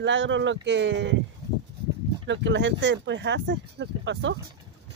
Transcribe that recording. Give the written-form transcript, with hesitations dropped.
Milagro lo que la gente pues hace, lo que pasó.